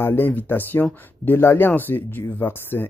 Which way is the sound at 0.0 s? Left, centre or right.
Left.